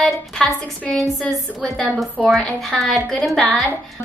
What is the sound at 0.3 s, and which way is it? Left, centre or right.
A woman's voice, centre.